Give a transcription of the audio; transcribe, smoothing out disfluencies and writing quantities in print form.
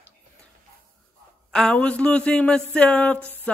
I was losing myself.